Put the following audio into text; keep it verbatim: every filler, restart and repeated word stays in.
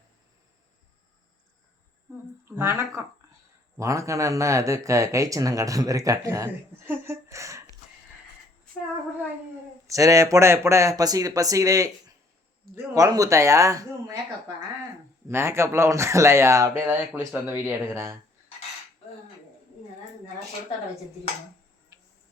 வணக்கம். வணக்கம்னா என்ன அது? க கை சின்னம் காட்டுற மாதிரி காட்டுற. சரி போட போட, பசிக்குது பசிக்குது. குழம்பு ஊத்தாயா? இது மேக்கப்பா? மேக்கப்லாம் ஒன்றும் இல்லையா, அப்படியே தான் குளிச்சுட்டு வந்து வீடியோ எடுக்கிறேன். நல்லா நல்லா கொடுத்தாண்ட வச்சிருக்கீங்க.